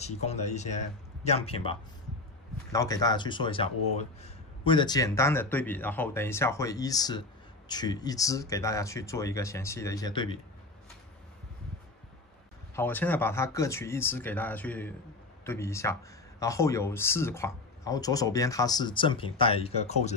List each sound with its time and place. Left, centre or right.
0.0 s speech: centre
12.7 s speech: centre